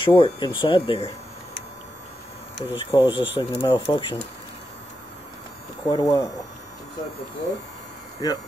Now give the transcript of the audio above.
Short inside there. It just caused this thing to malfunction for quite a while. Inside the plug? Yep.